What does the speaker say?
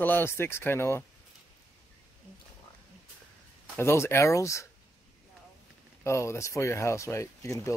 A lot of sticks, Kainoa. Are those arrows? No. Oh, that's for your house, right? You can build.